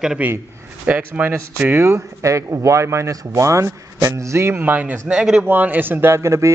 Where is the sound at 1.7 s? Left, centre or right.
Right.